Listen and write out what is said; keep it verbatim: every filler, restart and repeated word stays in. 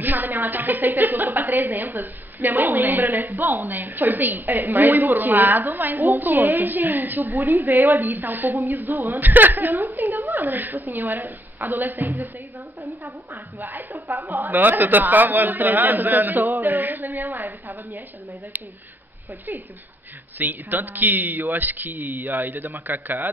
Do nada, minha live tava com cem pessoas, foi pra trezentas. Minha mãe lembra, Bom, né? Bom, né? Tipo Foi, assim, ruim é, mas o por um quê? O lado, mas bom pro quê, outro. Gente? O bullying veio ali, tá? O povo me zoando. E eu não entendendo nada, né? Tipo assim, eu era adolescente, dezesseis anos, pra mim tava o máximo. Ai, tô famosa. Nossa, eu tô famosa, tô trezentas arrasando. pessoas. Pessoas na minha live, tava me achando, mas assim, foi difícil. Sim, e tanto que eu acho que a Ilha da Macacada.